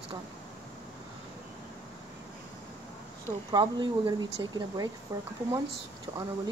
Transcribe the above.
It's gone. So probably we're going to be taking a break for a couple months to honor release.